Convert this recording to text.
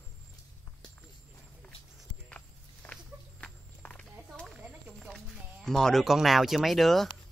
Để xuống, để nó trùng trùng nè. Mò được con nào chưa mấy đứa?